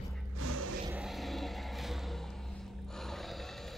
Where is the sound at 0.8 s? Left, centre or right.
Centre.